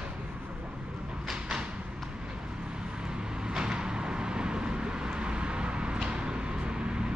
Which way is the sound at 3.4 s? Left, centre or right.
Right.